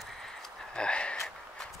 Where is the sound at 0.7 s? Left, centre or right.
Centre.